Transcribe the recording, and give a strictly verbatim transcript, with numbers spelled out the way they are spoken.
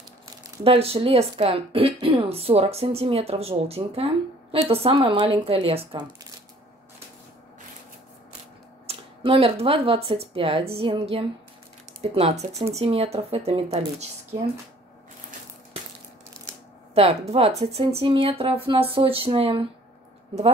Дальше леска сорок сантиметров, желтенькая. Ну, это самая маленькая леска. Номер два, двадцать пять, зинги. пятнадцать сантиметров, это металлические. Так, двадцать сантиметров носочные.